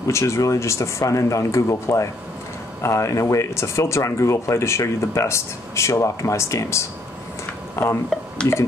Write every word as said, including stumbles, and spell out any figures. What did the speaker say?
Which is really just a front end on Google Play. Uh, in a way, it's a filter on Google Play to show you the best Shield optimized games. Um, you can